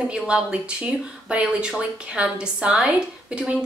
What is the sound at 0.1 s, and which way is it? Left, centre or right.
Speech, centre.